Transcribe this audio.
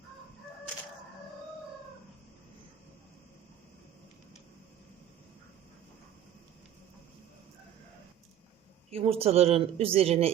Yumurtaların üzerine.